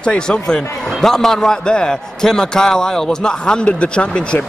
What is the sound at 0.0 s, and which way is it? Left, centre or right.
A man's voice, centre.